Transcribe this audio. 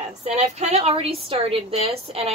And I've kind of already started this, and